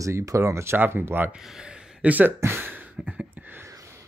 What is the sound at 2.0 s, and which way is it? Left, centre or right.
Speech, right.